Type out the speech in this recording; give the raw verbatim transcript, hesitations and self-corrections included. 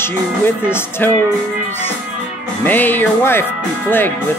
You with his toes. May your wife be plagued with